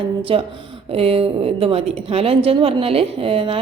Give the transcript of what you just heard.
5 ഇത് മതി. 4 5 എന്ന് പറഞ്ഞാൽ.